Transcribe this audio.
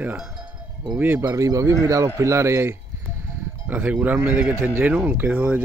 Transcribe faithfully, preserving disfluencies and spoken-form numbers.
Pues voy a ir para arriba, voy a mirar los pilares ahí, asegurarme de que estén llenos, aunque eso de